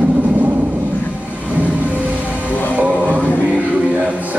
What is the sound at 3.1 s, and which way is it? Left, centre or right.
Choir, left.